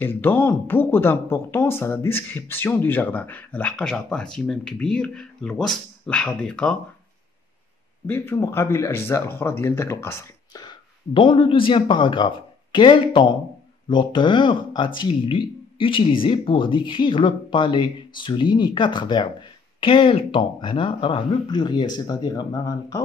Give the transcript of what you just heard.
Il donne beaucoup d'importance à la description du jardin. لحقاش عطاه اهتمام كبير لوصف الحديقة في مقابل الأجزاء الأخرى ديال داك القصر. Dans le deuxième paragraphe, quel temps l'auteur a-t-il utilisé pour décrire le palais? Souligne quatre verbes. Quel temps؟ هنا راه le pluriel, c'est-à-dire ما.